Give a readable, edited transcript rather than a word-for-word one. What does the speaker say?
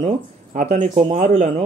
అతని కుమారులను.